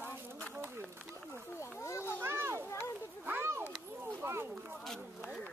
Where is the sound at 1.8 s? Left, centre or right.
Left.